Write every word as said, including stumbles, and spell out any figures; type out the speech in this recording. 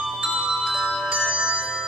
(no speech)